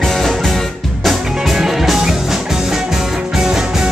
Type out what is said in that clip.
(no speech)